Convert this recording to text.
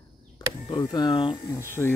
Both out, you'll see.